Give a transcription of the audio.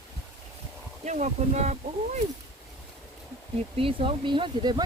ยังว่าเพิ่นว่าโอ้ย อีกปีสองปีเฮาสิได้มา